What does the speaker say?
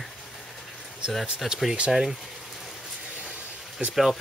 So that's pretty exciting. This bell